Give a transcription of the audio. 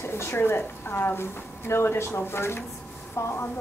To ensure that no additional burdens fall on the